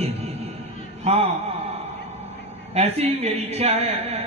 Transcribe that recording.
हाँ, ऐसी ही मेरी इच्छा है।